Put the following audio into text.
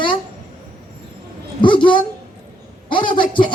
Bugün oradaki